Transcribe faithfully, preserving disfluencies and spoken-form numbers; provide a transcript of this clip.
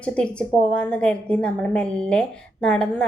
തിരിച്ച് പോവാമെന്ന് കരുതി നമ്മൾ മെല്ലെ നടന്ന്.